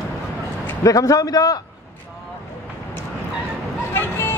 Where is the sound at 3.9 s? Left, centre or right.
Left.